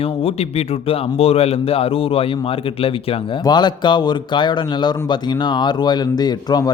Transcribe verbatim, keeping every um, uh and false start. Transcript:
ஊட்டி beetroot ஐம்பது ரூபாயிலேருந்து அறுபது ரூபாயும் மார்க்கெட்டில் விற்கிறாங்க. வாழைக்காய் ஒரு காயோட நிலவரம்னு பார்த்தீங்கன்னா ஆறு ரூபாயிலேருந்து எட்டு ரூபா.